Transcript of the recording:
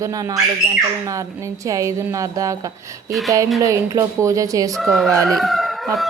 4 గంటల నుంచి 5:30 దాకా ఈ టైంలో ఇంట్లో పూజ చేసుకోవాలి.